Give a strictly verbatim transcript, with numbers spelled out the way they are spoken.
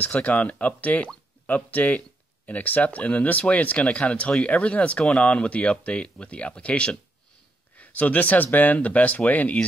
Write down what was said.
Just click on update, update, and accept. And then this way it's gonna kinda tell you everything that's going on with the update with the application. So this has been the best way and easy.